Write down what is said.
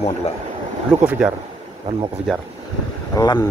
Monde là? Lu ko fi jar? Lan moo ko fi jar? Lan?